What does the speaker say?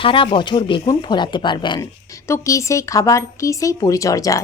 সারা বছর বেগুন ফলাতে পারবেন। তো কী সেই খাবার, কী সেই পরিচর্যা,